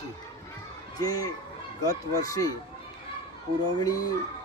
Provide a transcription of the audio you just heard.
જે ગત વર્ષે પુરવણી.